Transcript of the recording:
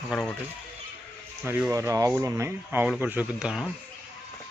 అక్కడ ఒకటి. మరియు వారు ఆవులు ఉన్నాయి, ఆవులు కూడా చూపిస్తాను.